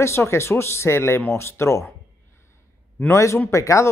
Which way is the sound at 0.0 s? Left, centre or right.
Left.